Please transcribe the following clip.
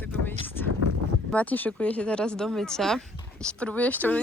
Tego miejsca. Mati szykuje się teraz do mycia i spróbuje ściągnąć.